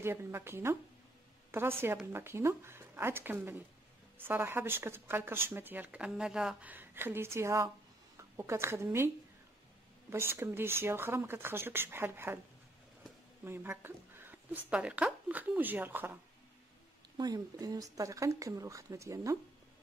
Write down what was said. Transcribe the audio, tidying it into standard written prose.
بالماكينة، طراسيها بالماكينة عاد كملي صراحة باش كتبقى الكرشمه ديالك. اما لا خليتيها وكتخدمي باش تكملي الجهة الأخرى ما كتخرجلكش بحال بحال. المهم هكا نفس الطريقة نخدموا الجهة الأخرى. المهم بنفس الطريقة نكملوا الخدمة ديالنا.